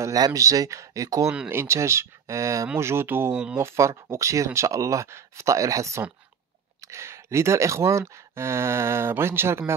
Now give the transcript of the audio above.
العام الجاي يكون الإنتاج موجود وموفر وكثير ان شاء الله في طائر الحسون. لذا الاخوان بغيت نشارك معكم.